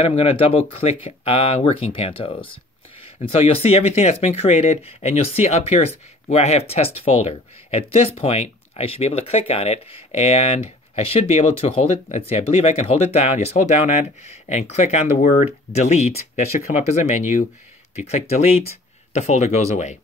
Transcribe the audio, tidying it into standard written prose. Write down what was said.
I'm going to double click on Working Pantos. And so you'll see everything that's been created, and you'll see up here where I have test folder. At this point, I should be able to click on it, and I should be able to hold it. Let's see, I believe I can hold it down. Just hold down on it and click on the word delete. That should come up as a menu. If you click delete, the folder goes away.